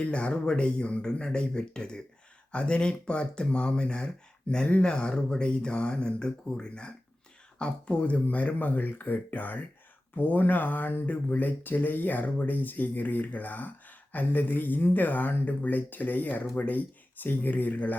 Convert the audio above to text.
அறுவடை ஒன்று நடைபெற்றது. அதனை பார்த்த மாமனார் நல்ல அறுவடை தான் என்று கூறினார். அப்போது மருமகள் கேட்டாள், போன ஆண்டு விளைச்சலை அறுவடை செய்கிறீர்களா அல்லது இந்த ஆண்டு விளைச்சலை அறுவடை செய்கிறீர்களா?